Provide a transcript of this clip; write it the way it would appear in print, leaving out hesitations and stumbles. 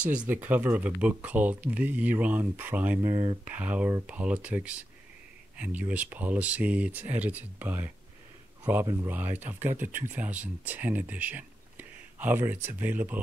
This is the cover of a book called The Iran Primer, Power, Politics, and U.S. Policy. It's edited by Robin Wright. I've got the 2010 edition. However, it's available.